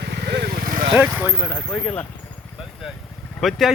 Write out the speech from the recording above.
এই কই বেটা, কই গেলা? কইতে?